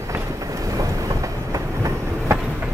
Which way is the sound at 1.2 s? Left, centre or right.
Right.